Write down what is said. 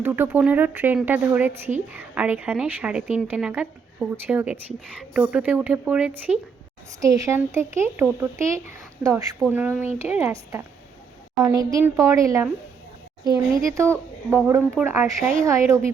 2:15 ট্রেনটা ধরেছি আর এখানে 3:30 নাগাদ পৌঁছেও গেছি। টোটোতে উঠে পড়েছি। স্টেশন থেকে টোটোতে 10-15 মিনিটের রাস্তা। অনেক দিন পর এলাম। এমনিতে তো বহরমপুর আসাই হয় রবি।